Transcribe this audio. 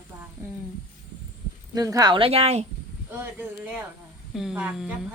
นึ่งข่าวแล้วยาย เออดึงแล้วนะ ฝากจับ